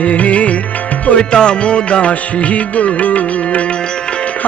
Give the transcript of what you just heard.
হইতাম দাসী গো।